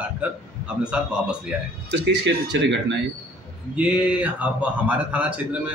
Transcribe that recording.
काट कर अपने साथ वापस ले आए। तो किस क्षेत्र घटना है ये? अब हमारे थाना क्षेत्र में।